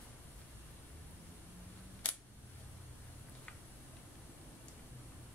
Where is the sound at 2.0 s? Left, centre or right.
Left.